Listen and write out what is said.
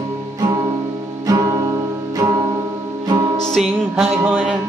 Xin hãy hỏi em.